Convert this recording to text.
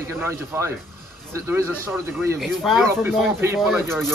A 9 to 5. There is a sort of degree of you're up before people and you're.